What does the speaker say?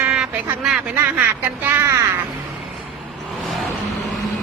ไปข้างหน้าไปหน้าหาดกันจ้า